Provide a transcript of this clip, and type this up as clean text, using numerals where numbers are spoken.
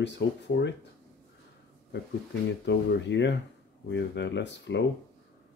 Is hope for it by putting it over here with less flow.